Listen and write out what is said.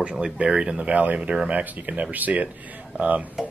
Unfortunately buried in the valley of a Duramax, you can never see it.